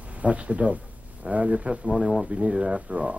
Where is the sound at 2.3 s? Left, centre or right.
Right.